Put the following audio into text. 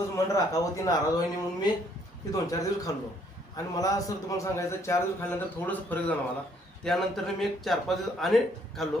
मन राखावं, ती नाराज व्हायनी म्हणून मी ती 2-4 दिवस खाल्लो. आणि मला सर तुम्हाला सांगायचं, 4 दिवस खाल्ल्यानंतर थोडंसं फरक जाणवला. त्यानंतर मी एक 4-5 दिवस आणि खाल्लो.